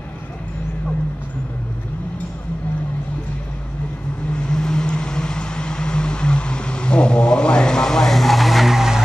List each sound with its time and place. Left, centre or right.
4.3 s vehicle: centre